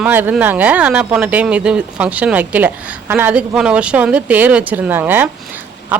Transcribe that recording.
இருந்தாங்க. ஆனால் போன டைம் இது ஃபங்க்ஷன் வைக்கல. ஆனால் அதுக்கு போன வருஷம் வந்து தேர் வச்சுருந்தாங்க.